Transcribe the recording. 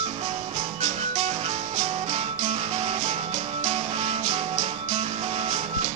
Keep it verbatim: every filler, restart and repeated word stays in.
(no speech)